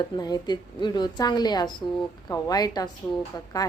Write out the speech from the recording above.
नाही. ते व्हिडिओ चांगले असो का वाईट असो का काय.